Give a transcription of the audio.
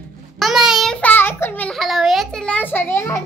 ماما ينفع اكل من الحلويات اللي أنا شارينها؟